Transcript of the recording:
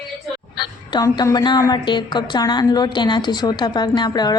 ટમટમ બનાવવા માટે 1 કપ ચણાનો લોટ, તેનાથી ચોથા ભાગને આપણે.